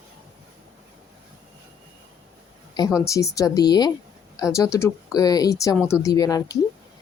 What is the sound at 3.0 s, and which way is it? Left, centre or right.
Speech, centre.